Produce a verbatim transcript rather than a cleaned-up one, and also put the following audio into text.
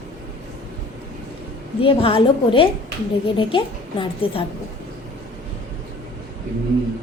দিয়ে ভালো করে ঢেকে ঢেকে নাড়তে থাকবো।